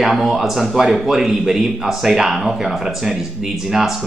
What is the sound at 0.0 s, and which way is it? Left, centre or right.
A man's voice, centre.